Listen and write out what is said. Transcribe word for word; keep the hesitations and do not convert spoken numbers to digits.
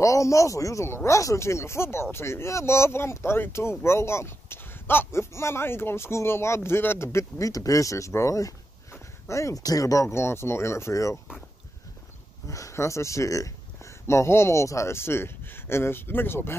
All muscle. You was on the wrestling team, the football team. Yeah, motherfucker, I'm thirty-two, bro. I'm not, if, man, I ain't going to school no more. I did that to beat the bitches, bro. I ain't, I ain't thinking about going to no N F L. I said, shit. My hormones high as shit. And it's, it makes it so bad.